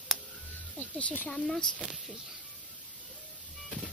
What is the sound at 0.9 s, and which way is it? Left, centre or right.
Speech, left.